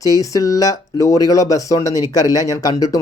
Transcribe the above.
ചേസുള്ള ലോറികളോ ബസ്സോ ഉണ്ടെന്ന് എനിക്കറിയില്ല, ഞാൻ കണ്ടിട്ടും.